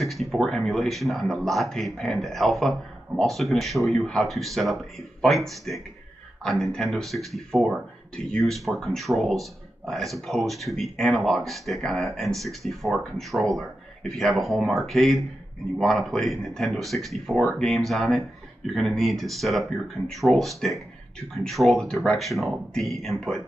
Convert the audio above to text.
64 emulation on the LattePanda Alpha. I'm also going to show you how to set up a fight stick on Nintendo 64 to use for controls as opposed to the analog stick on an N64 controller. If you have a home arcade and you want to play Nintendo 64 games on it, you're going to need to set up your control stick to control the directional D input.